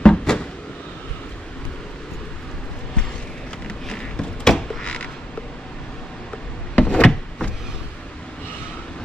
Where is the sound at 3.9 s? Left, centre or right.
Centre.